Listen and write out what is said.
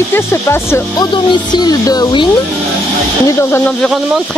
Se passe au domicile de Win. On est dans un environnement très